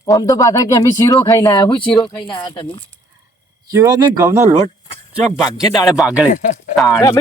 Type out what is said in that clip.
આમ તો પાછા કે અમે શીરો ખાઈને આયા. હું શીરો ખાઈને આયા તમે? શીરો ને ઘઉંનો લોટ ચોક ભાગ્ય દાડે ભાગળે તાણી.